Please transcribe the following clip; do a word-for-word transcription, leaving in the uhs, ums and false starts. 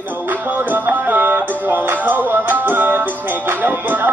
You know we pulled up, yeah, bitch wanna pull up, yeah, bitch can't get no butt.